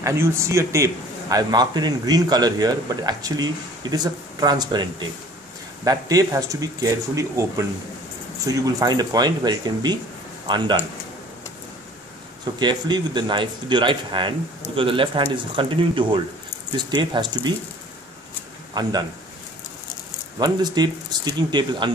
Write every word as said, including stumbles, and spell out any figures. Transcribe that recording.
And you will see a tape. I have marked it in green color here, but actually it is a transparent tape. That tape has to be carefully opened, so you will find a point where it can be undone. So carefully with the knife, with the right hand, because the left hand is continuing to hold, this tape has to be undone. Once this tape, sticking tape is undone,